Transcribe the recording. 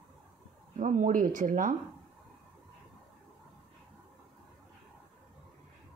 நம்ம மூடி வச்சிடலாம்.